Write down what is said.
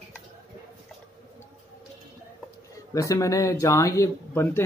वैसे मैंने जहाँ ये बनते